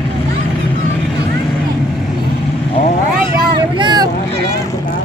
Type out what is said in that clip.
All right, y'all, here we go.